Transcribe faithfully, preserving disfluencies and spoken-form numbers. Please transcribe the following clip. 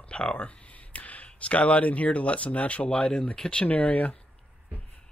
Power. Skylight in here to let some natural light in the kitchen area.